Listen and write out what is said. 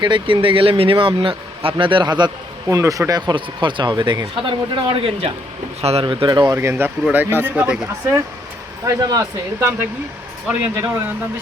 এটা কিনতে গেলে মিনিমাম আপনাদের 1000-1500 টাকা খরচা হবে। দেখেন সাদার মধ্যে এটা অর্গেনজা, সাদার ভেতরে একটা অর্গেনজা, পুরোটাই কাজ করে দেখেন। আছে, পায়জামা আছে, এর দাম থাকবে অর্গেনজা, এটা অর্গেনজার দাম।